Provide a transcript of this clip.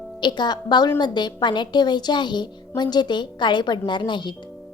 एका बाउलमध्ये पाण्यात ठेवायचे आहे, म्हणजे ते काळे पडणार नाहीत.